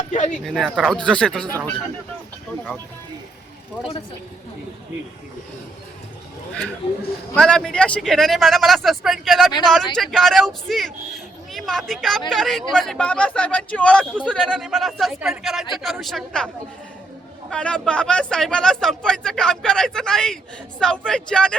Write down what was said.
घ्यावी. नाही नाही, आता राहू दे, जसं आहे तसंच राहू दे, राहू दे. मला मीडियाशी घेणं नाही मॅडम. मला सस्पेंड केलं, मी वाळूचे गाड्या उपसील, मी माती काम करीन, पण मी बाबासाहेबांची ओळख पुसू देणार नाही. मला सस्पेंड करायचं करू शकता मॅडम. बाबासाहेबाला संपवायचं काम करायचं नाही. संवेदनाने.